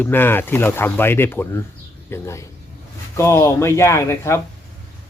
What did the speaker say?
บหน้าที่เราทำไว้ได้ผลยังไง ก็ไม่ยากนะครับ